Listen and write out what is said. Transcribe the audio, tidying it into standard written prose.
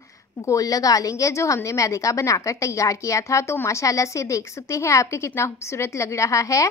गोल लगा लेंगे जो हमने मैदे का बनाकर तैयार किया था। तो माशाल्लाह से देख सकते हैं आपके कितना खूबसूरत लग रहा है।